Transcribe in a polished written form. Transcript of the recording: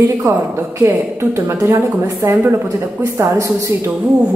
Vi ricordo che tutto il materiale, come sempre, lo potete acquistare sul sito